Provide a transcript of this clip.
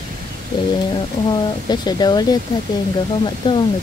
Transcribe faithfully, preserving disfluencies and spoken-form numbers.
Thì cái sự đầu liệt ta thì người hôm mà tôi người.